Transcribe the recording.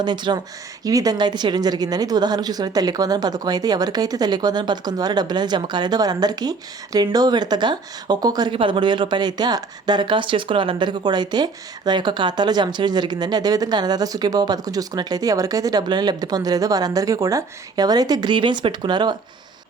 రూపొందించడం ఈ విధంగా అయితే చేయడం జరిగిందని. ఇది ఉదాహరణకు చూసుకుంటే తల్లికి వందనం పథకం అయితే ఎవరికైతే తల్లికి వందనం పథకం ద్వారా డబ్బులు అనేది జమ కాలేదో వారందరికీ రెండో విడతగా ఒక్కొక్కరికి 13,000 రూపాయలు అయితే దరఖాస్తు చేసుకున్న వారందరికీ కూడా అయితే దాని యొక్క ఖాతాలో జమ చేయడం జరిగిందండి. అదేవిధంగా అన్నదాత సుఖీభవ పథకం చూసుకున్నట్లయితే ఎవరికైతే డబ్బులు అనేది లబ్ధి పొందలేదో వారందరికీ కూడా ఎవరైతే గ్రీవెన్స్ పెట్టుకున్నారో.